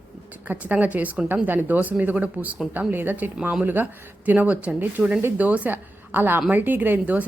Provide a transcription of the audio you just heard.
ఖచ్చితంగా చేసుకుంటాం. దాన్ని దోశ మీద కూడా పూసుకుంటాం, లేదా మామూలుగా తినవచ్చండి. చూడండి, దోశ అలా మల్టీగ్రెయిన్ దోశ.